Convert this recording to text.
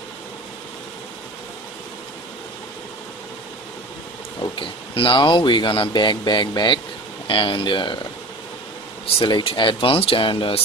Okay, now we're gonna back and select advanced and